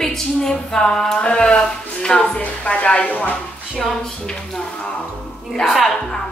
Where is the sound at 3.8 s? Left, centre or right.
Centre.